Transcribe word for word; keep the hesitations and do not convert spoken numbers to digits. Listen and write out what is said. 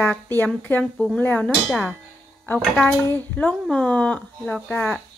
จากเตรียมเครื่องปรุงแล้วเนาะจ้ะเอาไก่ลงหม้อแล้วก็